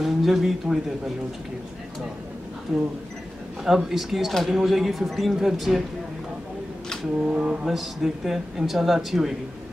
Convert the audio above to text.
निंजे भी थोड़ी देर पहले हो चुकी है। तो अब इसकी स्टार्टिंग हो जाएगी 15 फेब से, तो बस देखते हैं, इंशाल्लाह अच्छी होएगी।